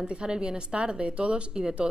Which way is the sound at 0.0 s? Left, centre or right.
Right.